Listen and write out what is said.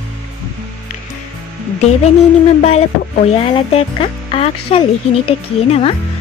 දෙවෙනි ඉනිම බලපු ඔයාලා දැක්කා ආක්ෂා ලිහිණිට කියනවා.